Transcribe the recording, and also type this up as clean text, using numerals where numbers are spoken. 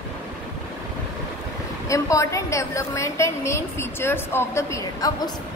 Important development and main features of the period. अब उस